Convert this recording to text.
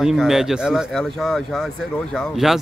Em média, assim. Ela já zerou já. Já.